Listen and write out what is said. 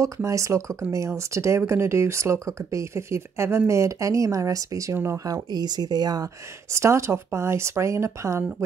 My slow cooker meals. Today we're going to do slow cooker beef. If you've ever made any of my recipes, you'll know how easy they are. Start off by spraying a pan.